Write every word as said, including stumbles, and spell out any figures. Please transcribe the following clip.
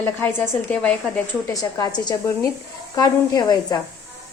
खायचा असेल तेव्हा एखाद्या छोट्याशा काचेच्या बरणीत काढून ठेवायचा.